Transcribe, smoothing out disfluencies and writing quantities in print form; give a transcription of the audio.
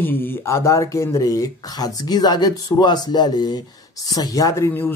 ही आधार केंद्रे खाजगी जागेत सुरू असल्याने सह्याद्री न्यूज.